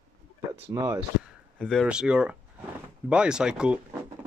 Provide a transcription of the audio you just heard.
That's nice. There's your bicycle.